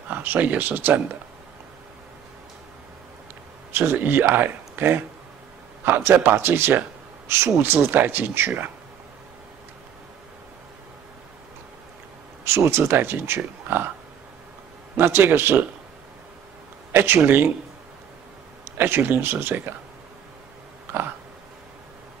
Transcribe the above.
啊，所以也是正的。这是 EI，OK，好，再把这些数字带进去了，数字带进去啊，那这个是 H0，H0是这个啊。